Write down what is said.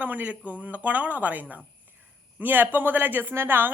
മുന്നിൽ കൊണകൊണ പറയുന്ന. നീ എപ്പം മുതലാ ജസ്നന്റെ?